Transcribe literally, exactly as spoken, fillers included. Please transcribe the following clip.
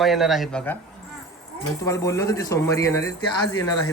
येणार आहेत बघा. मग तुम्हाला बोललो होतं ते सोमवारी येणार आहे, ते आज येणार आहेत.